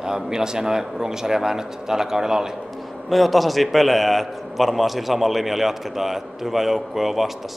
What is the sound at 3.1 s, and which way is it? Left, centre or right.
A man's voice, centre.